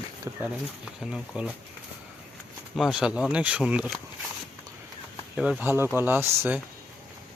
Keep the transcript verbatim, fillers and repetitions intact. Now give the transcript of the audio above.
দেখতে পারেন এখানেও কলা, মাশাআল্লাহ অনেক সুন্দর। এবার ভালো কলা আসছে।